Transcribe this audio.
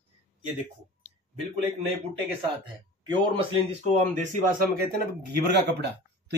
ये देखो बिल्कुल एक नए बूटे के साथ है, प्योर मसलिन जिसको हम देसी भाषा में कहते हैं ना घीवर का कपड़ा। तो।